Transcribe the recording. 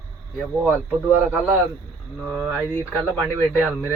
ఇక పోవాలి పొద్దుగాల కల్లా 5 కల్లా బండి పెట్టేయాలి. మీరు.